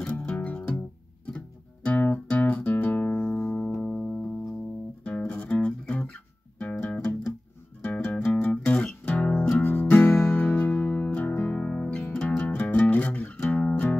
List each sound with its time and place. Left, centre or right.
0.0 s music: left
1.9 s music: left
3.3 s music: centre
5.3 s music: left